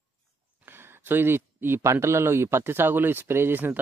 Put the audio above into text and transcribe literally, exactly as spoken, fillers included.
So ఇది ఈ పంటలలో ఈ పత్తి సాగులో స్ప్రే చేసిన.